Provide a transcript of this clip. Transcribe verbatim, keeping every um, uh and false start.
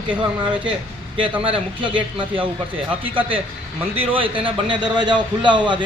કહેવામાં આવે છે કે તમારે મુખ્ય ગેટમાંથી આવવું પડશે. હકીકતે મંદિર હોય તેના બંને દરવાજાઓ ખુલ્લા હોવા જોઈએ.